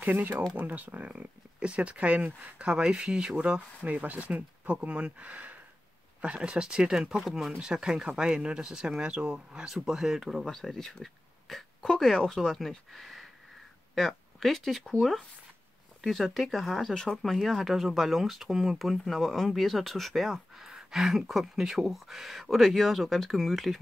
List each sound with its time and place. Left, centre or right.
0.0 s speech: right
1.6 s speech: right
9.8 s speech: centre
10.8 s a sound: centre
11.9 s speech: centre